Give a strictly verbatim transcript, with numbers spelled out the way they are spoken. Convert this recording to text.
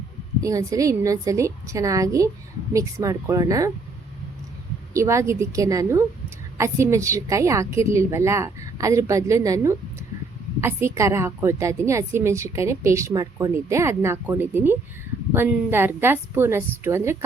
ಈಗ ಒಂದ್ಸಲಿ ಇನ್ನೊಂದ್ಸಲಿ ಚೆನ್ನಾಗಿ ಮಿಕ್ಸ್ ಮಾಡ್ಕೊಳ್ಳೋಣ. ಇವಾಗ ಇದಕ್ಕೆ ನಾನು ಹಸಿಮೆಣ್ಸಿನ್ಕಾಯಿ ಹಾಕಿರ್ಲಿಲ್ವಲ್ಲ, ಅದ್ರ ಬದಲು ನಾನು ಹಸಿ ಖಾರ ಹಾಕ್ಕೊಳ್ತಾ ಇದ್ದೀನಿ. ಹಸಿಮೆಣ್ಸಿನ್ಕಾಯಿನೇ ಪೇಸ್ಟ್ ಮಾಡ್ಕೊಂಡಿದ್ದೆ, ಅದನ್ನ ಹಾಕ್ಕೊಂಡಿದ್ದೀನಿ. ಒಂದು ಅರ್ಧ ಸ್ಪೂನಷ್ಟು, ಅಂದರೆ.